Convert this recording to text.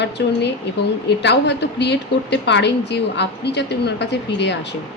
জন্যে, এবং এটাও হয়তো ক্রিয়েট করতে পারেন যে আপনি যাতে ওনার কাছে ফিরে আসেন।